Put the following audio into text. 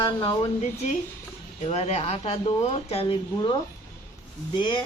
লবণ দিচ্ছি, এবারে আটা দেবো, চালের গুঁড়ো দিয়ে।